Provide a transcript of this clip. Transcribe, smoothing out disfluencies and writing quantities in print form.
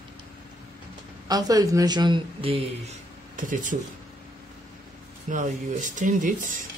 After you've measured the 32, now you extend it.